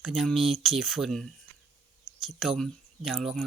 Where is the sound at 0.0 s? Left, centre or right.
Centre.